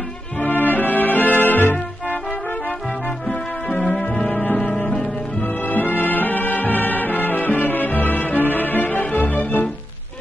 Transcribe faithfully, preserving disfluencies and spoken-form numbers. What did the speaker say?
(no speech)